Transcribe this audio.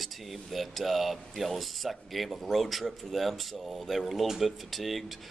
Team that, you know, it was the second game of a road trip for them, so they were a little bit fatigued.